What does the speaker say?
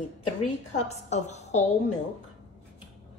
3 cups of whole milk.